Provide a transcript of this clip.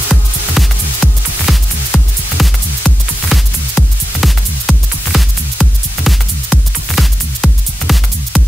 (no speech)